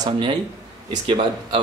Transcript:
समझ में आई? इसके बाद।